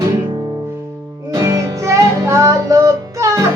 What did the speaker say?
নিজের আলো।